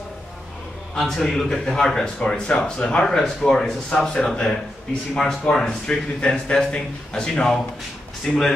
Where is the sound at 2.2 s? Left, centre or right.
Left.